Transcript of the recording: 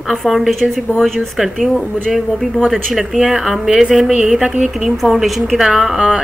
Foundation भी बहुत use करती हूँ, मुझे वो भी बहुत अच्छी लगती है। मेरे जहन में यही था कि ये क्रीम फाउंडेशन की तरह।